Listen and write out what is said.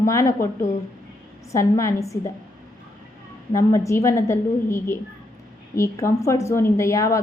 ಬಹುಮಾನ ಕೊಟ್ಟು ಸನ್ಮಾನಿಸಿದ. ನಮ್ಮ ಜೀವನದಲ್ಲೂ ಹೀಗೆ ಈ ಕಂಫರ್ಟ್ ಝೋನಿಂದ ಯಾವಾಗ.